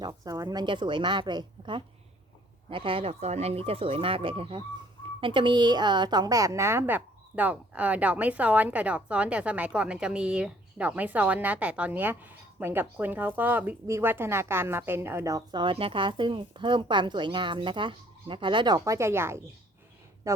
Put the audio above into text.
ดอกซ้อนมันจะสวยมากเลยนะคะ นะคะ ดอกซ้อนอันนี้จะสวยมากเลยนะคะ มันจะมีสองแบบนะ แบบดอกไม่ซ้อนกับดอกซ้อนแต่สมัยก่อนมันจะมีดอกไม่ซ้อนนะ แต่ตอนนี้เหมือนกับคนเขาก็วิวัฒนาการมาเป็นดอกซ้อนนะคะ ซึ่งเพิ่มความสวยงามนะคะนะคะ แล้วดอกก็จะใหญ่